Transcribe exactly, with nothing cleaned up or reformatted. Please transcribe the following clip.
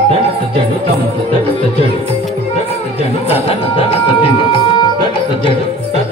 ತಟ್ ಜಡು ತಂ ತಟ್ ಜಡು ತಟ್ ಜಡು ತ ತ ತ ತ. ತಟ್ ಜಡು.